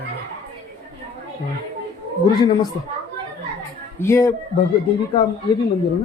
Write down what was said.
गुरुजी नमस्ते. ये देवी का ये भी मंदिर है ना?